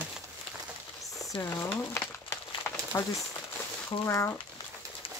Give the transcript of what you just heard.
So I'll just pull out.